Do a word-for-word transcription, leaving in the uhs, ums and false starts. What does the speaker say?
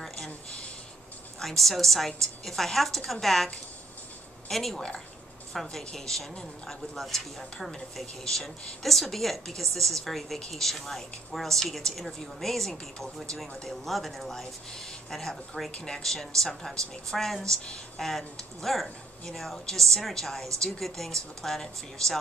And I'm so psyched. If I have to come back anywhere from vacation, and I would love to be on a permanent vacation, this would be it, because this is very vacation-like. Where else do you get to interview amazing people who are doing what they love in their life and have a great connection, sometimes make friends and learn, you know, just synergize, do good things for the planet, for yourself.